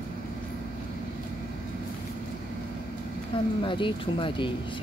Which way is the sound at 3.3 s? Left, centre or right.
Left.